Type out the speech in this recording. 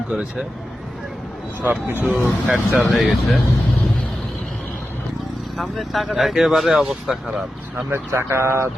করেছে, সবকিছু ফ্র্যাকচার হয়ে গেছে, একেবারে অবস্থা খারাপ। সামনের চাকা।